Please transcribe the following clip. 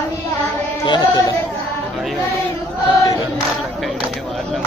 क्या हतेला?